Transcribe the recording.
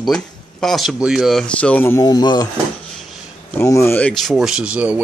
Possibly selling them on Xforce's